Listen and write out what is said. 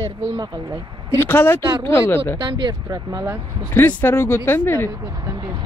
Болмагъанлай. И къалай туруп туралла да? 32-й годдан бери турады ма ала. 32-й годдан бери? 32-й годдан бери.